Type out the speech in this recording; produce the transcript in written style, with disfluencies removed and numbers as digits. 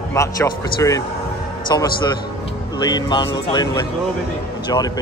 Match off between Thomas the Lean Man Lindley and Jordy.